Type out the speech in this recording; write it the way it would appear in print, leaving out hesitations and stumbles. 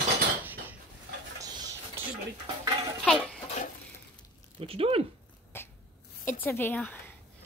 Hey, buddy. Hey. What you doing? It's a bear.